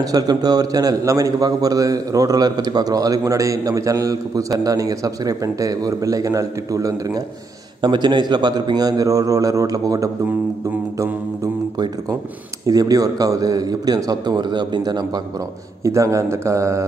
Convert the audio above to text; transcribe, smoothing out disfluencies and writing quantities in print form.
Welcome to our channel. நம்ம இன்றைக்கி பார்க்க போகிறது ரோட் ரோலர் பற்றி பார்க்குறோம். அதுக்கு முன்னாடி நம்ம சேனலுக்கு புதுசாக இருந்தால் நீங்கள் சப்ஸ்கிரைப் பண்ணிட்டு ஒரு பெல் ஐக்கன் அழுத்திட்டு உள்ளே வந்துருங்க. நம்ம சின்ன வயசில் பார்த்துருப்பீங்க, இந்த ரோட் ரோலர் ரோட்டில் போக டப் டும் டும் டும் டும் போயிட்டுருக்கோம். இது எப்படி ஒர்க் ஆகுது, எப்படி அந்த சத்தம் வருது அப்படின்னு தான் நம்ம பார்க்க போகிறோம். இதாங்க அந்த.